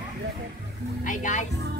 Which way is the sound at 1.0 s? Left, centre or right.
Left.